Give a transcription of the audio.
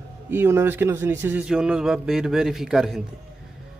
Y una vez que nos inicie sesión nos va a pedir verificar, gente.